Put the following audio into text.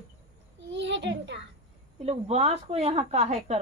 ये है डंडा। ये लोग बांस को यहाँ काहे कर।